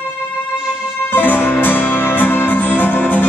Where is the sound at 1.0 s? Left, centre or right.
Left.